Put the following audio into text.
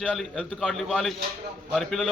చేయాలి, హెల్త్ కార్డులు ఇవ్వాలి, వారి పిల్లలు.